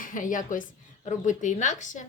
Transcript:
якось робити інакше.